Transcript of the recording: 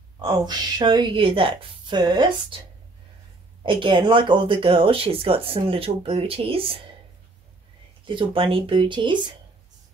I'll show you that first. Again, like all the girls, she's got some little booties, little bunny booties.